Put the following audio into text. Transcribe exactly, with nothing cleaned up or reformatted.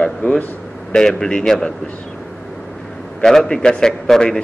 Bagus, daya belinya bagus. Kalau tiga sektor ini